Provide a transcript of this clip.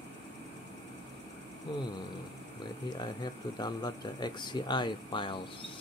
Maybe I have to download the XCI files.